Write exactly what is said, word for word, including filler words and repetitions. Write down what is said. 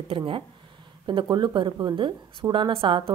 எடுத்துருங்க. இந்த கொள்ளு பருப்பு வந்து சூடான சாதத்தோடு.